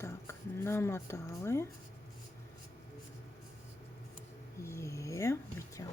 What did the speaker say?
Так, намотали. Є, витягуємо.